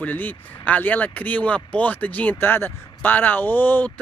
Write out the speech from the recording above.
Ali ela cria uma porta de entrada para